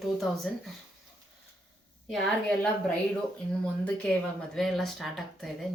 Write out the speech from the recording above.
2000. ಯಾರಿಗೆಲ್ಲ ಬ್ರೈಡು ಇನ್ನು ಮುಂದಕ್ಕೆ ಇವಾಗ ಮದುವೆ ಎಲ್ಲ ಸ್ಟಾರ್ಟ್ ಆಗ್ತಾ ಇದೆ.